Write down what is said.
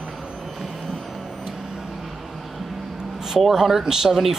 474.